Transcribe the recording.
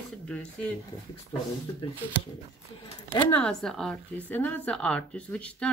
Do you see external, superficially. Another arteries which start.